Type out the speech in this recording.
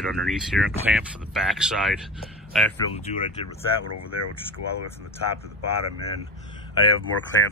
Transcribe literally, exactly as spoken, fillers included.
Underneath here and clamp for the back side. I have to be able to do what I did with that one over there, which is go all the way from the top to the bottom, and I have more clamps.